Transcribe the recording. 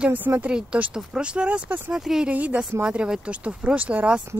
Будем смотреть то, что в прошлый раз посмотрели, и досматривать то, что в прошлый раз не